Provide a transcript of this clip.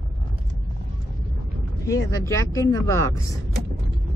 Here's a Jack in the Box.